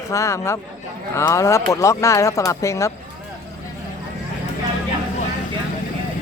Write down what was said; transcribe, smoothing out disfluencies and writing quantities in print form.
ข้ามครับเอาละครับปลดล็อกได้ครับสำหรับเพลงครับ